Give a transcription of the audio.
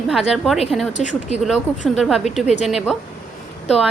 ভাজার পর এখানে হচ্ছে শুটকিগুলোও খুব সুন্দরভাবে একটু ভেজে নেব। তো।